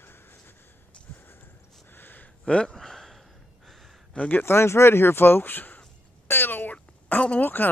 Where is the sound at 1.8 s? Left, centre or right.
Left.